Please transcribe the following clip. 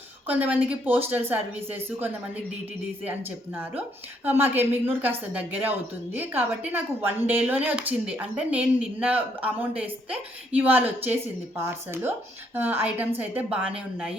కొంతమందికి postal services, కొంతమందికి DTDC అని చెప్పినారు. మాకు ఎమ్మిగనూరు కాస్త దగ్గరే అవుతుంది కాబట్టి నాకు వన్ డేలోనే వచ్చింది. అంటే నేను నిన్న అమౌంట్ వేస్తే ఇవాళ వచ్చేసింది పార్సల్. ఐటమ్స్ అయితే బాగానే ఉన్నాయి.